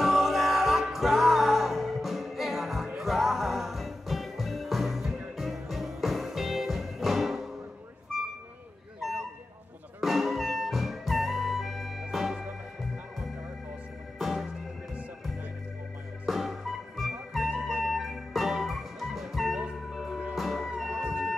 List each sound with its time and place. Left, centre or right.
0.0 s music: centre
9.9 s music: centre
14.1 s music: centre
16.3 s music: centre
20.9 s music: centre